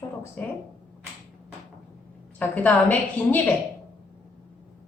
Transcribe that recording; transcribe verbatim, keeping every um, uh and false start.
초록색. 자, 그 다음에 긴 잎에.